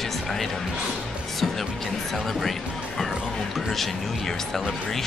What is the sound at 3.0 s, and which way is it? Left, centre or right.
Speech, centre.